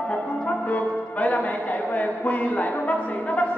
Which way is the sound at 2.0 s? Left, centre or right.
Left.